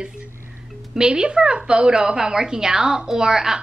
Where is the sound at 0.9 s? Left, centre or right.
Right.